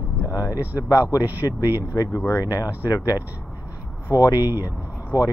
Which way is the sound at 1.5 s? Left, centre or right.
Left.